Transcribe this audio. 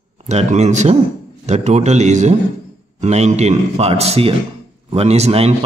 That means the total is 19 parts here. One is 9.